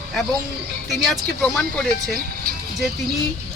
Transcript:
এবং তিনি আজকে প্রমাণ করেছেন যে তিনি